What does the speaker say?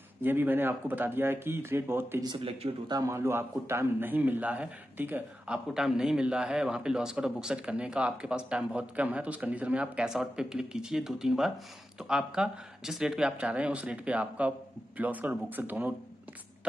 ये भी मैंने आपको बता दिया है कि रेट बहुत तेज़ी से फ्लक्चुएट होता है। मान लो आपको टाइम नहीं मिल रहा है, ठीक है, आपको टाइम नहीं मिल रहा है वहाँ पे लॉस कट और बुक सेट करने का, आपके पास टाइम बहुत कम है, तो उस कंडीशन में आप कैश आउट पे क्लिक कीजिए 2-3 बार, तो आपका जिस रेट पे आप चाह रहे हैं उस रेट पे आपका लॉस कट और बुक सेट दोनों।